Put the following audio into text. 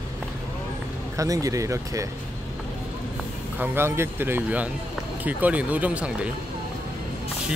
가는 길에 이렇게 관광객들을 위한 길거리 노점상들.